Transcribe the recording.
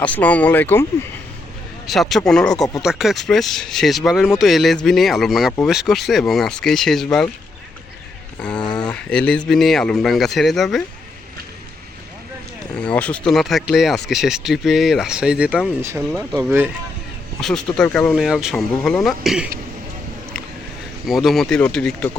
আসসালামু আলাইকুম। 715 কপোতাক্ষ এক্সপ্রেস শেষবারের মতো এলএইচবি নিয়ে আলমডাঙ্গা প্রবেশ করছে এবং আজকেই শেষবার এলএইচবি নিয়ে আলমডাঙ্গা ছেড়ে যাবে। অসুস্থ না থাকলে আজকে শেষ ট্রিপে রাজশাহী যেতাম ইনশাল্লাহ, তবে অসুস্থতার কারণে আর সম্ভব হলো না। মধুমতির অতিরিক্ত।